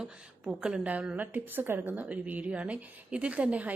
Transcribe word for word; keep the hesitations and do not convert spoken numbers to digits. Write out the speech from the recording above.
പൂക്കൾ ഉണ്ടാകാനുള്ള ടിപ്സ് അടങ്ങുന്ന ഒരു വീഡിയോ ആണ്. ഇതിൽ തന്നെ.